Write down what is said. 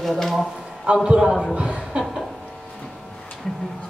Wiadomo, anturażu.